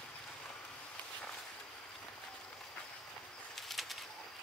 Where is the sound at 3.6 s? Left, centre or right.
Centre.